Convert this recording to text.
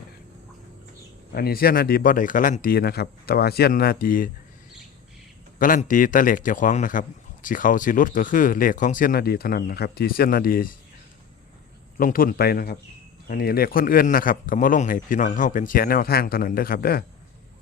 อันนี้เซียนนาดีบ่ได้การันตีนะครับ แต่ว่าเซียนนาดี การันตีแต่เลขเจ้าของนะครับสิเขาสิหลุดก็คือเลขของเซียนนาดีเท่านั้นนะครับ ที่เซียนนาดี ลงทุนไปนะครับ อันนี้เลขคนอื่นนะครับก็มาลงให้พี่น้องเฮาเป็นแค่แนวทางเท่านั้นเด้อครับเด้อ